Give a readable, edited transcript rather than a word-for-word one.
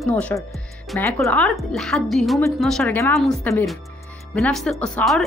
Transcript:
12. معاكم العرض لحد يوم 12 يا جماعة، مستمر بنفس الأسعار.